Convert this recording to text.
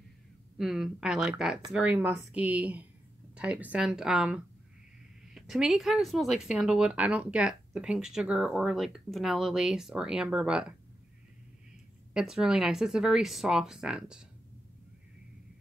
I like that. It's very musky type scent. To me, it kind of smells like sandalwood. I don't get the pink sugar or like vanilla lace or amber, but it's really nice. It's a very soft scent.